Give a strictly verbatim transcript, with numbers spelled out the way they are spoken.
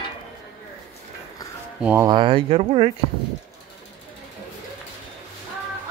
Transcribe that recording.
While I gotta work.